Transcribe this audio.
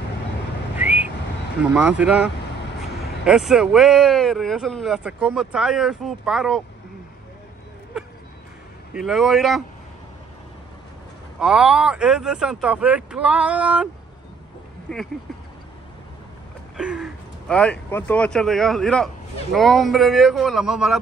Nomás, mira. Ese güey, es el las Tacoma Tires, full paro. Y luego, mira. Ah, es de Santa Fe Klan. Ay, ¿cuánto va a echar de gas? Mira, no, hombre, viejo, la más barata.